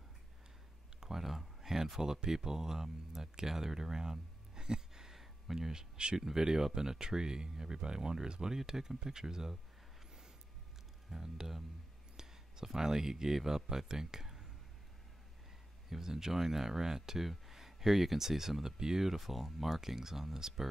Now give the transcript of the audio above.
Quite a handful of people that gathered around. When you're shooting video up in a tree, everybody wonders, what are you taking pictures of? And so finally he gave up, I think. He was enjoying that rat too. Here you can see some of the beautiful markings on this bird.